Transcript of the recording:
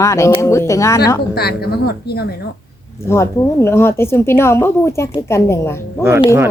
มาได้แฮงบึดแต่งานเนาะ บ้านโคกตาลก็มาฮอดพี่เนาะแม่เนาะ ฮอดพู้น ฮอดแต่ซุมพี่น้องบ่ฮู้จักคือกันหยังว่าบ่มี ฮอด